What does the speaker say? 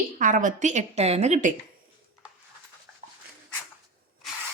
68 എന്ന് കിട്ടി.